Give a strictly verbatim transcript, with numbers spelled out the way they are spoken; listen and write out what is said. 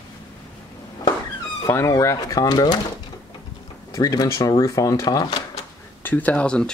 Final wrapped condo, three-dimensional roof on top, two thousand.